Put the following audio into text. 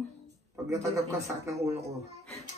Pag natanggap ka, sakit ng ulo ko.